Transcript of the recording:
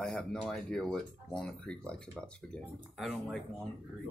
I have no idea what Walnut Creek likes about spaghetti. I don't like Walnut Creek.